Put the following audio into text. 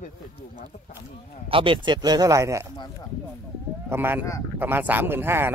เบ็ดเสร็จอยู่ประมาณสัก35,000 เอาเบ็ดเสร็จเลยเท่าไหร่เนี่ย ประมาณ30,000 ประมาณ35,000